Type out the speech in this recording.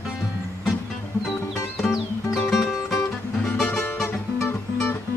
(no speech)